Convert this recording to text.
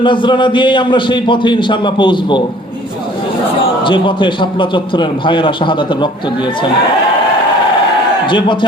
নজরানা দিয়েই আমরা সেই পথে ইনশাআল্লাহ পৌঁছবো, যে পথে শাপলা চত্বরের ভাইয়েরা শাহাদাতের রক্ত দিয়েছেন, যে পথে।